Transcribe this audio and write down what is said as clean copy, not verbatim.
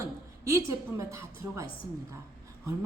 이 제품에 다 들어가 있습니다.